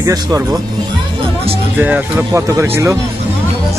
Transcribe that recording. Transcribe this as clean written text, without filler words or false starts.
জিজ্ঞেস করব যে আসলে কত করে কিলো।